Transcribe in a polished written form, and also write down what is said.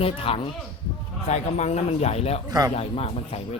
ในถัง ใส่กระมังนั้นมันใหญ่แล้ว ครับ ใหญ่มากมันใส่ไม่